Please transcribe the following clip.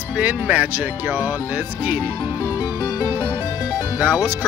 Spin magic, y'all. Let's get it. That was crazy.